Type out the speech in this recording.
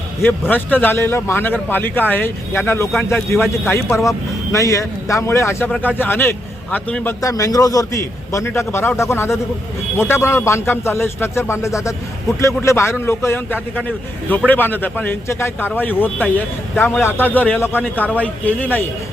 हे भ्रष्ट झालेलं महानगरपालिका आहे, यांना लोकांच्या जीवाची काही पर्वा नाही आहे. त्यामुळे अशा प्रकारचे अनेक, आज तुम्ही बघताय मँग्रोजवरती बरणी भराव टाकून आता खूप मोठ्या प्रमाणात बांधकाम चाललं आहे, स्ट्रक्चर बांधले जातात, कुठले कुठले बाहेरून लोक येऊन त्या ठिकाणी झोपडे बांधत आहे, पण यांचे काही कारवाई होत नाही आहे. त्यामुळे आता जर या लोकांनी कारवाई केली नाही.